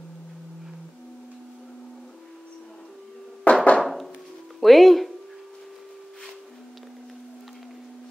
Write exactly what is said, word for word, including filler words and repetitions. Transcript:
Oui.